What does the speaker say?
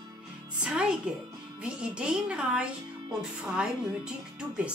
Zeige, wie ideenreich und freimütig du bist.